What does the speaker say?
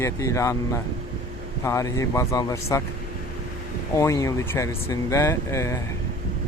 İlanını tarihi baz alırsak 10 yıl içerisinde.